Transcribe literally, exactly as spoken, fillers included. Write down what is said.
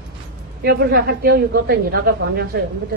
要不是还钓鱼哥等你那个房间是没得。